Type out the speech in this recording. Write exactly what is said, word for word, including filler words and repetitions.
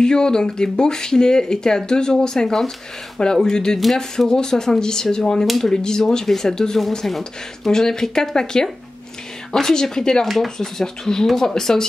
Bio, donc des beaux filets, étaient à deux euros cinquante. Voilà, au lieu de neuf euros soixante-dix. Si vous vous rendez compte, au lieu de dix euros, j'ai payé ça deux euros cinquante. Donc j'en ai pris quatre paquets. Ensuite j'ai pris des lardons, ça, ça sert toujours. Ça aussi.